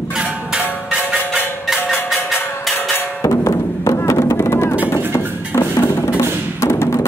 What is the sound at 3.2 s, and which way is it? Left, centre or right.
Drum, left.